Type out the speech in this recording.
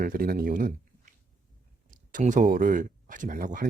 드리는 이유는 청소를 하지 말라고 하는.